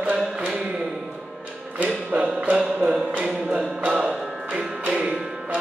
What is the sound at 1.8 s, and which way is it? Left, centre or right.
Music, right.